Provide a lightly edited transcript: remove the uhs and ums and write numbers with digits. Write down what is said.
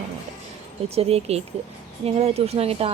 പറഞ്ഞിട്ട് ഒരു ചെറിയ കേക്ക്. ഞങ്ങൾ ട്യൂഷൻ തുടങ്ങിയിട്ട്.